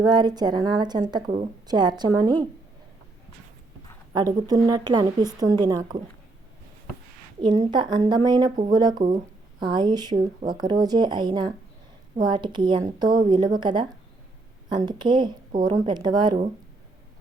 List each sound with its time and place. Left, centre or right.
0.0 s speech: centre
4.1 s speech: centre
7.4 s speech: right